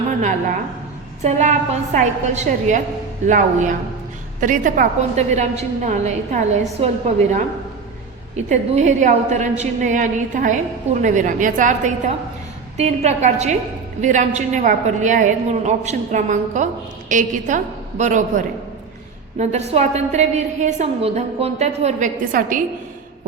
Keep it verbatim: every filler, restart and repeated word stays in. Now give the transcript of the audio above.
म्हणाला, चला आपण सायकल शर्यत लावूया. तर इथं पहा, कोणतं विरामचिन्ह आलं? इथं आलं आहे स्वल्पविराम, इथे दुहेरी अवतरण चिन्ह आहे आणि इथं आहे पूर्णविराम. याचा अर्थ इथं तीन प्रकारची विरामचिन्हे वापरली आहेत, म्हणून ऑप्शन क्रमांक एक इथं बरोबर आहे. नंतर स्वातंत्र्यवीर हे संबोधन कोणत्या थोर व्यक्तीसाठी?